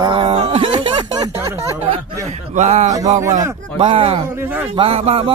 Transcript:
បាទបងបាទបាទបាទបាទ។